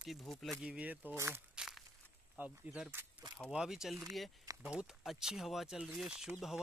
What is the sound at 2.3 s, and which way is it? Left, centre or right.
Speech, right.